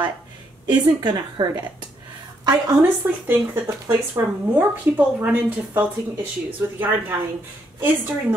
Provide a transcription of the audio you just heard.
Isn't going to hurt it. I honestly think that the place where more people run into felting issues with yarn dyeing is during the